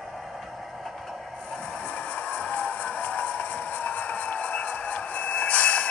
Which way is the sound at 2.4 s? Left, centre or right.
Left.